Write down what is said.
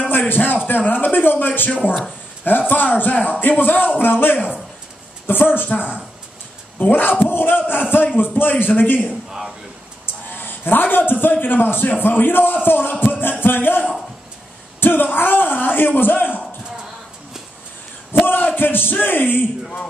Lady's house down there. Let me go make sure that fire's out. It was out when I left the first time. But when I pulled up, that thing was blazing again. And I got to thinking to myself, well, you know, I thought I put that thing out. To the eye, it was out. What I could see